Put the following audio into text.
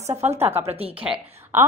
सफलता का प्रतीक है।